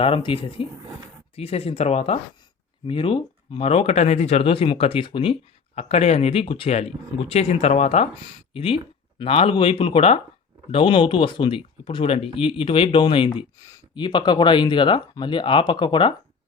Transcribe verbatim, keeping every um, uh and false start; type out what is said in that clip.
దారం తీసేసి తీసేసిన తర్వాత మీరు మరొకటి అనేది జర్దోసి ముక్క తీసుకుని అక్కడే అనేది గుచ్చేయాలి. గుచ్చేసిన తర్వాత ఇది నాలుగు వైపులు కూడా డౌన్ అవుతూ వస్తుంది. ఇప్పుడు చూడండి, ఈ ఇటువైపు డౌన్ అయింది, ఈ పక్క కూడా అయింది కదా, మళ్ళీ ఆ పక్క కూడా.